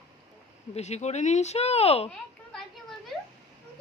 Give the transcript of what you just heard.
বেশি করে নিয়েছো? হ্যাঁ, তুমি কালকে বলবে।